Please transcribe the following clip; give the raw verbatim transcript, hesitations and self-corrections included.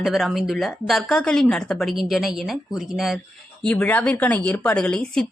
ஆண்டவர் அமைந்துள்ள தர்காக்களில் நடத்தப்படுகின்றன என கூறினார். இவ்விழாவிற்கான ஏற்பாடுகளை.